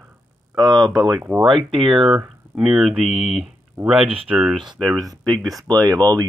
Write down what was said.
But like right there near the registers, there was this big display of all these